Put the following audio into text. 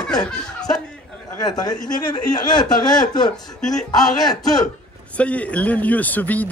Ça y est, arrête, arrête, il est réveillé, arrête, arrête, il est, arrête. Ça y est, les lieux se vident.